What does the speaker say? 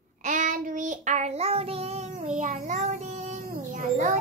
And we are loading, we are loading, we are loading.